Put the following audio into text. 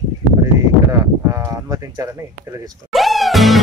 మరి ఇక్కడ అనుమతించాలని తెలియజేసుకుంటున్నాను.